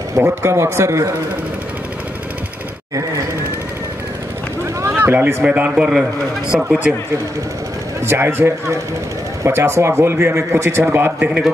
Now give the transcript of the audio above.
बहुत कम अक्सर फिलहाल इस मैदान पर सब कुछ जायज है। 50वां गोल भी हमें कुछ ही क्षण बाद देखने को।